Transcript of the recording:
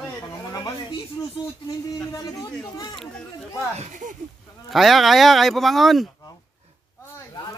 Ano mo naman, hindi sinusuot yun, hindi nilalagay dito. Kaya, kaya, kaya bumangon.